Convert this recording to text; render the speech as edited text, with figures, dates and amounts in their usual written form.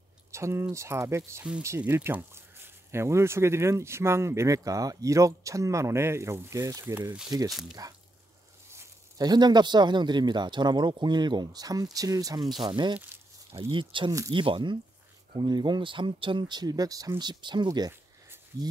1431평. 오늘 소개해드리는 희망 매매가 1억 1천만 원에 여러분께 소개를 드리겠습니다. 자, 현장 답사 환영드립니다. 전화번호 010-3733-2002번 010-3733국에.